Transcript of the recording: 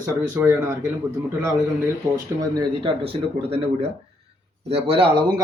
Service വഴിയാണ്. ആർക്കെങ്കിലും ബുദ്ധിമുട്ടുള്ള ആളുകളുണ്ടെങ്കിൽ പോസ്റ്റ് മതി എഴുതിയിട്ട് അഡ്രസ്സിന്റെ കൂടെ തന്നെ വിടുക. അതേപോലെ അളവും.